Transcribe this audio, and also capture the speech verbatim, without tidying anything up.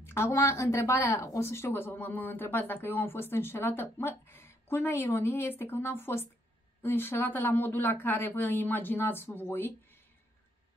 Acum, întrebarea, o să știu că o să mă, mă întrebați dacă eu am fost înșelată. Mă, culmea ironiei este că nu am fost înșelată la modul la care vă imaginați voi.